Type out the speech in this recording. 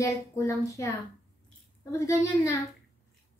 Melt ko lang siya. Tapos ganyan na.